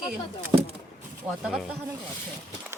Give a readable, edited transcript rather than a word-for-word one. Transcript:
왔다 갔다 하는 것 같아요.